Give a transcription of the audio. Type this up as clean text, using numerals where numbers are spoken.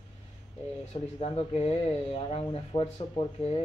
Solicitando que hagan un esfuerzo porque